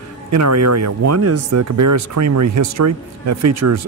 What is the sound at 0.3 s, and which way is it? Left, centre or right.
Speech, right.